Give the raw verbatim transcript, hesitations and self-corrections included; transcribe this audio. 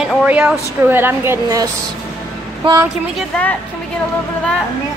An Oreo? Screw it, I'm getting this. Mom, can we get that? Can we get a little bit of that?